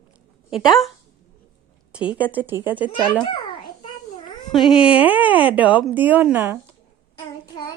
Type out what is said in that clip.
এটা ঠিক আছে, ঠিক আছে, চলো। হ্যাঁ, ঢপ দিও না।